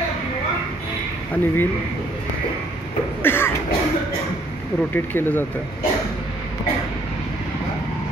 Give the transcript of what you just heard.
आणि wheel rotate केलं जातं.